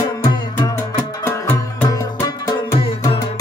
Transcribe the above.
می‌دانم، علم خود می‌دانم.